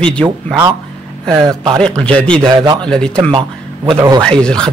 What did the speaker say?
فيديو مع الطريق الجديد هذا الذي تم وضعه حيز الخدمة.